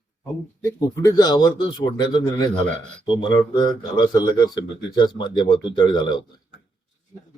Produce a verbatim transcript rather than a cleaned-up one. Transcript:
ते कुकडीचं आवर्तन सोडण्याचा निर्णय झाला, तो मला वाटतं कालवा सल्लागार समितीच्याच माध्यमातून त्यावेळी झाला होता.